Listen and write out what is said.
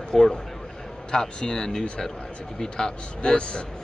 Portal, top CNN news headlines. It could be top sports. This.